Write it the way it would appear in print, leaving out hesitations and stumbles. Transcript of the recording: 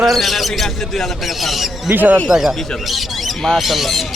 Channel থেকে আসলে 2000 টাকা ছাড়। 20,000 টাকা। 20,000। মাশাল্লাহ।